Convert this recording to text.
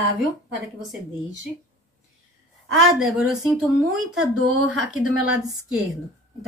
Para que você deixe. Ah, Débora, eu sinto muita dor aqui do meu lado esquerdo. Então,